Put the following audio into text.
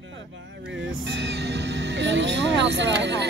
Virus. The new helper.